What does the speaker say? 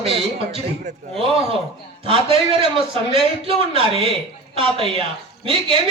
మంచిది. ఓహో, తాతయ్య గారేమో సందేహిట్లు ఉన్నారే. తాతయ్య, మీకేమి?